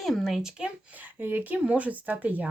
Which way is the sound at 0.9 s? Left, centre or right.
Right.